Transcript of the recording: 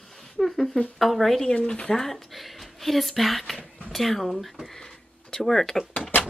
Alrighty, and with that, it is back down to work. Oh.